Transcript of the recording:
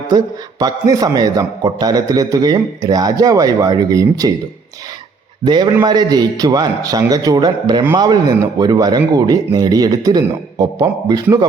പത്നി സമേതം കൊട്ടാരത്തിലെത്തുകയും രാജാവായി വാഴുകയും ചെയ്തു. ദേവന്മാരെ ജയിക്കുവാൻ ശംഖചൂഡൻ ബ്രഹ്മാവിൽ നിന്ന് ഒരു വരം കൂടി നേടിയെടുത്തിരുന്നു. ഒപ്പം വിഷ്ണു.